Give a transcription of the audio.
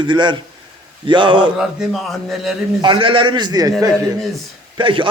Ya Varlar değil mi annelerimiz? Annelerimiz diye. Peki. Ninelerimiz. Peki.